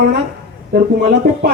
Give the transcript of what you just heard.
लावणार तर तुम्हाला तो.